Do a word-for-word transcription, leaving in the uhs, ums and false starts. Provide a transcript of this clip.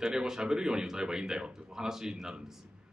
タリア語喋るように歌えばいいんだよって話になるんです。